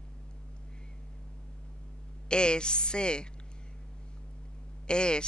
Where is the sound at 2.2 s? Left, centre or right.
Left.